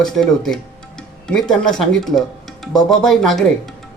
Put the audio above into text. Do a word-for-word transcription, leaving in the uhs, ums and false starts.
बसलेले होते. मी त्यांना सांगितलं, बबाबाई नागरे.